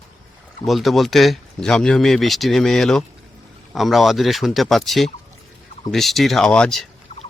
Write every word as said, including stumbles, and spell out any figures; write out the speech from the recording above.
বলতে বলতে ঝমঝমিয়ে বৃষ্টি নেমে এলো। আমরা অদূরে শুনতে পাচ্ছি বৃষ্টির আওয়াজ।